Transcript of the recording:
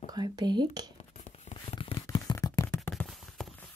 Quite big.